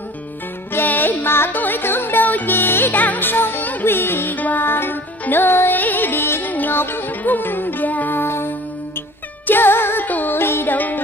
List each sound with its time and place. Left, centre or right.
0.8 s music: left
1.5 s music: left
2.2 s music: left
2.5 s music: left
4.4 s music: left
5.7 s music: left
6.4 s music: left
6.8 s music: left
8.2 s music: left
10.0 s music: left
10.3 s music: left
10.7 s music: left